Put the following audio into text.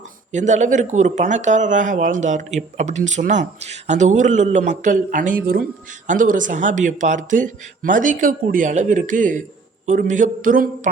எந்த அளவிற்கு ஒரு பணக்காரராக வாழ்ந்தார் அப்படின்னு சொன்னால், அந்த ஊரில் உள்ள மக்கள் அனைவரும் அந்த ஒரு சஹாபியை பார்த்து மதிக்கக்கூடிய அளவிற்கு ஒரு மிக பெரும்.